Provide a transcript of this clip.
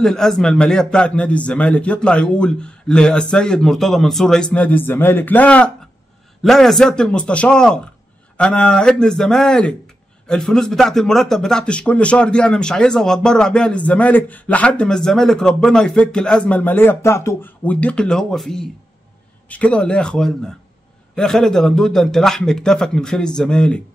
الأزمة المالية بتاعت نادي الزمالك يطلع يقول للسيد مرتضى منصور رئيس نادي الزمالك: لا لا يا سيادة المستشار، أنا ابن الزمالك، الفلوس بتاعت المرتب بتاعت كل شهر دي أنا مش عايزها وهتبرع بيها للزمالك لحد ما الزمالك ربنا يفك الأزمة المالية بتاعته والضيق اللي هو فيه. مش كده ولا إيه يا اخوانا؟ يا خالد يا غندور، ده انت لحم كتفك من خير الزمالك.